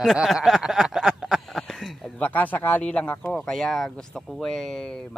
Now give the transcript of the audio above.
Nagbaka sakali lang ako, kaya gusto ko eh.